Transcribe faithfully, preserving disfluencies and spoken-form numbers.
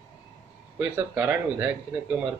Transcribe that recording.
कोई सब कारण विधायक जी ने क्यों मार?